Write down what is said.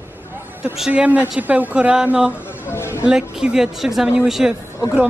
To przyjemne ciepełko rano, lekki wietrzyk zamieniły się w ogromny.